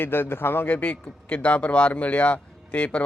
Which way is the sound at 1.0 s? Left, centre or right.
Left.